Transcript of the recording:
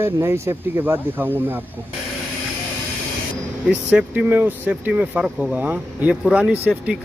नई सेफ्टी के बाद दिखाऊंगा मैं आपको। इस सेफ्टी में उस सेफ्टी में फ़र्क होगा। हाँ, ये पुरानी सेफ्टी।